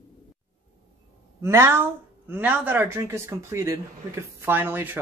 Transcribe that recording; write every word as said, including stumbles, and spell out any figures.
Now, now that our drink is completed, we could finally try.